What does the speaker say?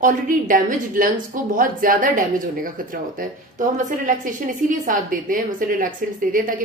Already damaged lungs को बहुत ज्यादा डैमेज होने का खतरा होता है। तो हम मसल रिलैक्सेशन इसीलिए साथ देते हैं, मसल रिलैक्सेंट्स देते हैं ताकि।